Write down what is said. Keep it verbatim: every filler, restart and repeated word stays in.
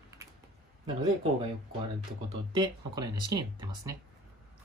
なので、項がよっこあるってことで、まあ、このような式になってますね。